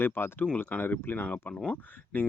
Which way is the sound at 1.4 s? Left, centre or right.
Left.